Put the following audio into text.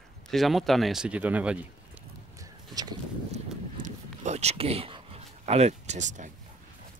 Jsi zamotaný, jestli ti to nevadí. Počkej. Počkej. Ale přestaň.